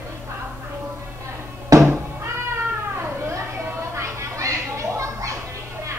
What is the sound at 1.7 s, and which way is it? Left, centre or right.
Cat, right.